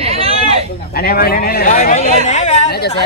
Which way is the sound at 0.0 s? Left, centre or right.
Centre.